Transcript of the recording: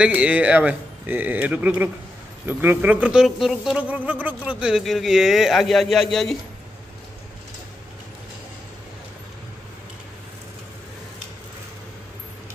ए अबे ए रुक रुक रुक रुक रुक रुक रुक रुक रुक रुक रुक रुक रुक रुक रुक, ये आगे आगे आगे आगे।